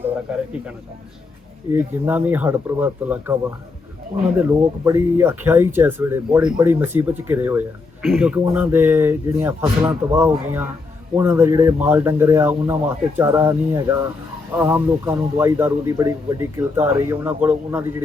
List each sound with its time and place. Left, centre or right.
1.7 s a man's voice: centre
4.4 s a man's voice: centre